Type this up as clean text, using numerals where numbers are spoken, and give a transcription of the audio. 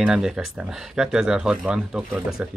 Én emlékeztem. 2006-ban dr. Deszeti.